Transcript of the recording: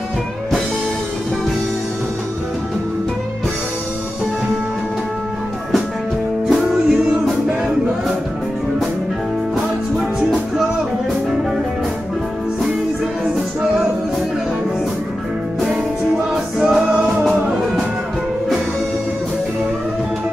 Do you remember? Hearts were too cold. Seasons frozen us into our soul.